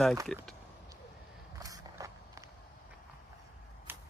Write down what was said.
Like it.